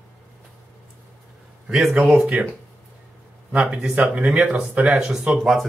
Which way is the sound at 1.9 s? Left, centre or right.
Centre.